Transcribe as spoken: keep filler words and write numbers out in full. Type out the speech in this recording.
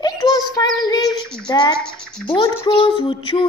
It was finally reached that both crows would choose.